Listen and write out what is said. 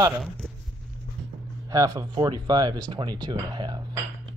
Bottom, half of 45 is 22 and a half.